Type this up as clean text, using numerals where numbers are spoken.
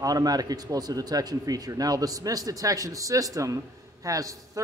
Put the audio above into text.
Automatic explosive detection feature. Now, the SMIS detection system has